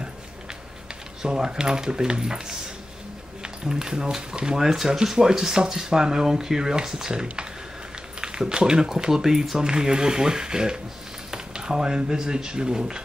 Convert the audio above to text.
so that I can have the beads. Anything else can come later. I just wanted to satisfy my own curiosity that putting a couple of beads on here would lift it, how I envisaged they would.